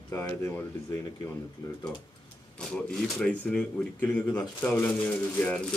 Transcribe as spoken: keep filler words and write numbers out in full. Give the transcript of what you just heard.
താഴെ ഇതേപോലെ ഡിസൈനൊക്കെ വന്നിട്ടുള്ളത് കേട്ടോ. അപ്പോൾ ഈ പ്രൈസിന് ഒരിക്കലും നിങ്ങൾക്ക് നഷ്ടമാവില്ല എന്ന് ഞങ്ങൾക്ക് ഗ്യാരണ്ടി.